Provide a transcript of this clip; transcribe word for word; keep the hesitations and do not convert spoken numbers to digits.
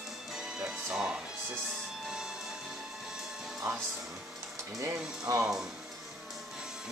That song, it's just awesome. And then, um,